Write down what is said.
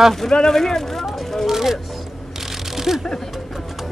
What about over here, girl? Over here.